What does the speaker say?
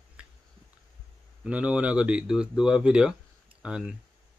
I don't know when I go do a video and.